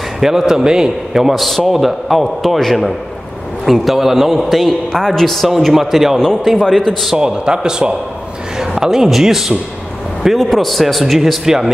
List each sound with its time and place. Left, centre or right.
0.2 s a man's voice: centre
1.3 s a man's voice: centre
6.6 s a man's voice: centre
7.2 s a man's voice: centre
10.3 s a man's voice: centre